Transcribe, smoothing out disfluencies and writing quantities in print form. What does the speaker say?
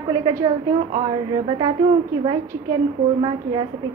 आपको लेकर चलती हूँ और बताती हूँ कि वाइट चिकन कोरमा की रेसिपी।